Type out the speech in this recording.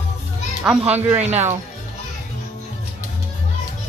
I'm hungry right now.